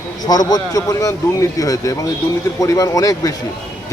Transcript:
সর্বোচ্চ পরিমাণ দুর্নীতি হয়েছে এবং এই দুর্নীতির পরিমাণ অনেক বেশি।